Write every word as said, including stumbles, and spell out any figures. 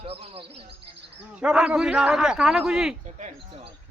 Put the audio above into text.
Shobhan మోకినా, okay. కాలగుజి.